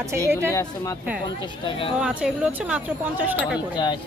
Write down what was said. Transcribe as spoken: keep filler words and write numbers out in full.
আচ্ছা, এটা আছে মাত্র পঞ্চাশ টাকা। ও আচ্ছা, এগুলো হচ্ছে মাত্র পঞ্চাশ টাকা করে।